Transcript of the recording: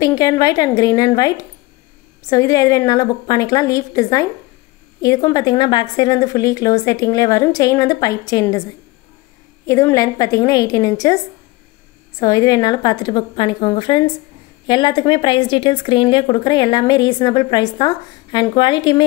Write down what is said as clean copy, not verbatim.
Pink and white and green and white. So இதில் எது வேணுனாலும் புக் பண்ணிக்கலாம். லீஃப் டிசைன் இதுக்கும் பார்த்தீங்கன்னா பேக் சைடு வந்து ஃபுல்லி க்ளோஸ் செட்டிங்லேயே வரும். செயின் வந்து pipe chain design. இதுவும் லென்த் பார்த்தீங்கன்னா 18 இன்ச்சஸ். ஸோ இது வேணாலும் பார்த்துட்டு புக் பண்ணிக்கோங்க ஃப்ரெண்ட்ஸ். எல்லாத்துக்குமே ப்ரைஸ் டீட்டெயில்ஸ் ஸ்க்ரீன்லேயே கொடுக்குறேன். எல்லாமே ரீசனபிள் ப்ரைஸ் தான் அண்ட் குவாலிட்டியுமே.